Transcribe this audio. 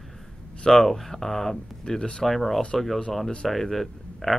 So the disclaimer also goes on to say that